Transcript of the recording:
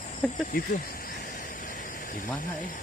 Itu gimana ya?